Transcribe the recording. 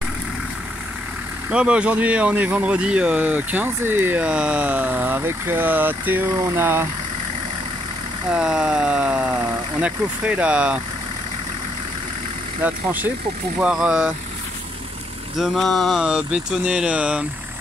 Bon, bah, aujourd'hui on est vendredi 15 et avec Théo on a coffré la tranchée pour pouvoir demain bétonner.